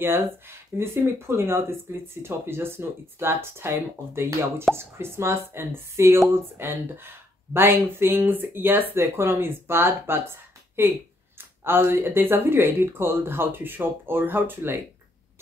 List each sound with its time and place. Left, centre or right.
0.0 s speech: right